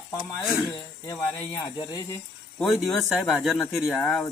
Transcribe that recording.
આપવામાં આવ્યો છે એ વારે અહીંયા હાજર રહે છે? કોઈ દિવસ સાહેબ હાજર નથી રહ્યા.